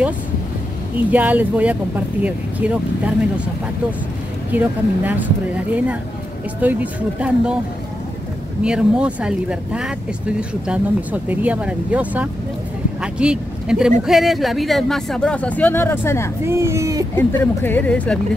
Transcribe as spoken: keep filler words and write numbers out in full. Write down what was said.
Y ya les voy a compartir. Quiero quitarme los zapatos, quiero caminar sobre la arena. Estoy disfrutando mi hermosa libertad, estoy disfrutando mi soltería maravillosa. Aquí, entre mujeres, la vida es más sabrosa, ¿sí o no, Roxana? Sí. Entre mujeres, la vida es